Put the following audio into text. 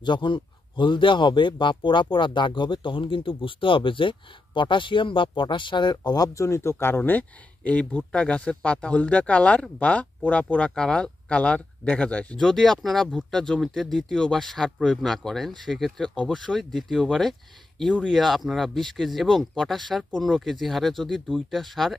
যখন হলদে হবে বা পোড়া পোড়া দাগ হবে তখন কিন্তু বুঝতে হবে যে পটাশিয়াম বা পটাশ সারের অভাবজনিত কারণে এই ভুট্টা গাছের পাতা হলদে কালার বা পোড়া পোড়া কালার দেখা যায়। যদি আপনারা ভুট্টা জমিতে দ্বিতীয়বার সার প্রয়োগ না করেন, সেক্ষেত্রে অবশ্যই দ্বিতীয়বারে ইউরিয়া আপনারা 20 কেজি এবং পটাশ সার 15 কেজি হারে যদি দুইটা সার